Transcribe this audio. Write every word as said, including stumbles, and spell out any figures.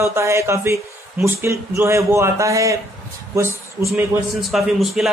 होता है, काफी मुश्किल जो है वो आता है, उसमें क्वेश्चंस काफी मुश्किल।